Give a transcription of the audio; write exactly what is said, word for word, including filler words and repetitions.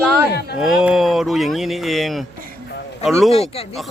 โอ้ดูอย่างนี้นี่เอง เอาลูก